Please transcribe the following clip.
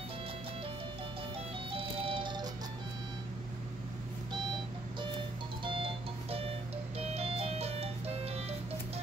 (no speech)